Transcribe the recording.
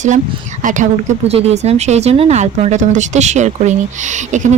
আর ঠাকুরকে পুজো দিয়েছিলাম, সেই জন্য না আলপনাটা তোমাদের সাথে শেয়ার করিনি। এখানে।